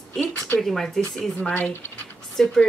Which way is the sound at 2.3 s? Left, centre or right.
Centre.